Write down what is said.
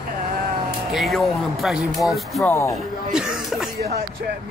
Get over the Betty Wolf Straw. Hot trap.